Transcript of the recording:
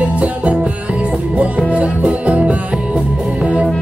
Tell my eyes to watch out for my mind.